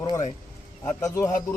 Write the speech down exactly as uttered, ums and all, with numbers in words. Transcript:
बरोबर आहे. आता जो हा.